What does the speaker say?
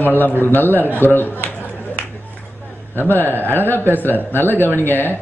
எல்லாம் நல்லா இருக்கு குரல், ரொம்ப அழகா பேசுறார். நல்லா கவனிங்க.